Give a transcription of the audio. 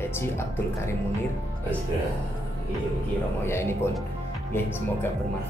Haji Abdul Karim Munir Hendra. Nggih, Romo Yai ini pun nggih, semoga bermanfaat.